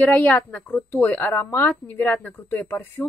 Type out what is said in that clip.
Невероятно крутой аромат, невероятно крутой парфюм.